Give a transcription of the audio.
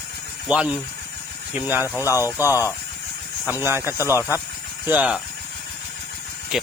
วัน ทีมงานของเราก็ ทำงานกันตลอดครับ เพื่อ เก็บ